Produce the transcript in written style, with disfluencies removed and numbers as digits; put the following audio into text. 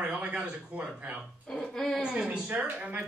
All I got is a quarter, pal. Excuse me, sir. My